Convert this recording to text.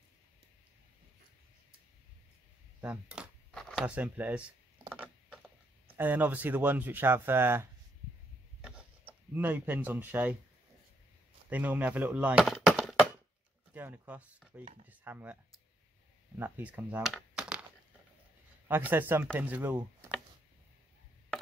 Done. That's how simple it is. And then obviously the ones which have no pins on show, they normally have a little line going across where you can just hammer it and that piece comes out. Like I said, some pins are real.